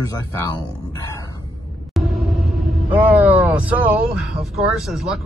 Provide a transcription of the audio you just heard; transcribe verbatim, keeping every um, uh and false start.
I found. Oh, so of course, as luck